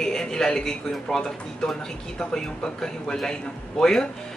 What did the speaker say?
And ilalagay ko yung product dito. Nakikita ko yung pagkahiwalay ng oil.